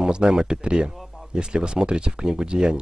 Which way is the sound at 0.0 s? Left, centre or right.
Centre.